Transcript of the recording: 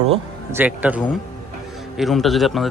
যে একটা রুম, এই রুমটা যদি আপনাদের